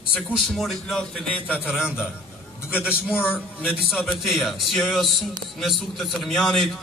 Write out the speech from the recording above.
Se kush mori plagë të lehta e të rënda, duke dëshmuar në disa beteja, si ajo në Sukë të Cërmjanit.